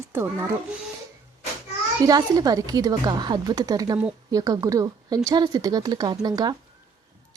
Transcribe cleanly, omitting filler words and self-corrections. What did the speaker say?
ఉన్నారు. ఈ రాశుల వారికి ఇది ఒక అద్భుత తరుణము. ఈ యొక్క గురు సంచార స్థితిగతుల కారణంగా.